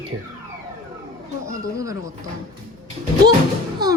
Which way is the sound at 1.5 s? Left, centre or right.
Centre.